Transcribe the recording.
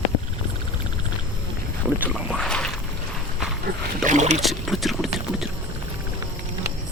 பிடிச்சிடலாமா? Down ஓடிடுச்சு. பிடிச்சிரு பிடிச்சிரு பிடிச்சிரு.